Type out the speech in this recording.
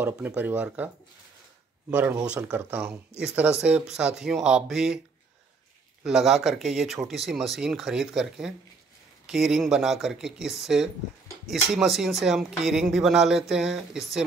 और अपने परिवार का भरण पोषण करता हूँ। इस तरह से साथियों आप भी लगा करके ये छोटी सी मशीन ख़रीद करके की रिंग बना करके इसी मशीन से हम की रिंग भी बना लेते हैं, इससे।